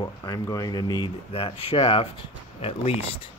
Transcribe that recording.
I'm going to need that shaft at least.